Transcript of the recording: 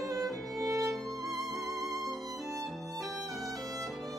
(no speech)